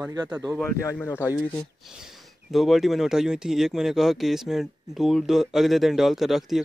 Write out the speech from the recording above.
बन गया था। दो बाल्टियाँ आज मैंने उठाई हुई थी, दो बाल्टी मैंने उठाई हुई थी। एक मैंने कहा कि इसमें दूध अगले दिन डाल कर रख दिया।